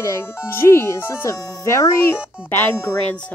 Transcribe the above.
Jeez, that's a very bad grandson.